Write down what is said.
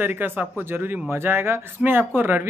तरीका से आपको जरूरी मजा आएगा। इसमें आपको रणवीर।